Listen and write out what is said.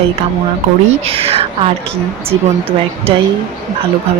কামনা করি। আর কি, জীবন তো একটাই, ভালোভাবে।